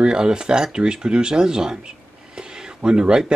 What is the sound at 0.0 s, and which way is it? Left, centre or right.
Speech, centre.